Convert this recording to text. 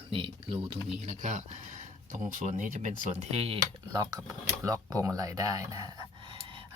นี่รูตรงนี้แล้วก็ ตรงส่วนนี้จะเป็นส่วนที่ล็อกกับล็อกพวงมาลัยได้นะฮะ